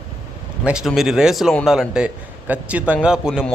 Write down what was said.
Next మీరు రేసులో ఉండాలంటే ఖచ్చితంగా కొన్ని.